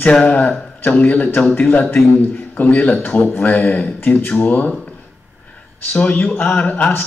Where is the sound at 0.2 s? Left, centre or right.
Left.